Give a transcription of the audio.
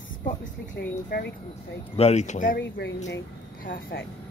Spotlessly clean, very comfy. Very clean. Very roomy, perfect.